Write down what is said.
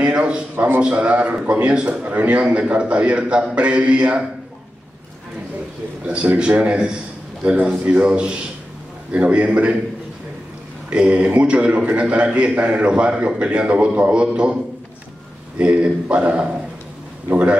Compañeros, vamos a dar comienzo a la reunión de carta abierta previa a las elecciones del 22 de noviembre. Muchos de los que no están aquí están en los barrios peleando voto a voto para lograr.